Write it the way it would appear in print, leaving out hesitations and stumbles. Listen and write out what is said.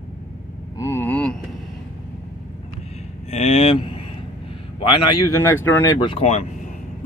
And why not use the next door neighbor's coin?